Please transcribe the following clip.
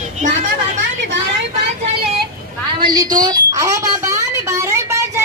बाबा, बाबा, मी 12वी पास झाले. काय म्हणली तू? अहो बाबा, मी 12वी पास झाले.